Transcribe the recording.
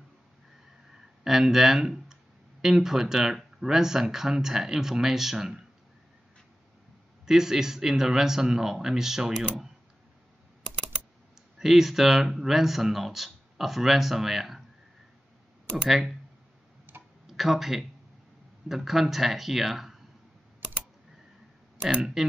And then input the ransom contact information. This is in the ransom note. Let me show you. Here is the ransom note of ransomware. Okay, copy the contact here and